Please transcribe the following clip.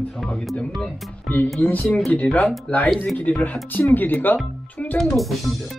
들어가기 때문에 이 inseam 길이랑 rise 길이를 합친 길이가 총장으로 보시면 돼요.